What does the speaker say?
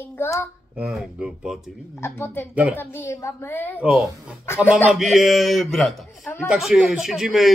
Go. Aj, głupoty. A potem Dobra. tata bije mamę. O, a mama bije brata. I tak się siedzimy.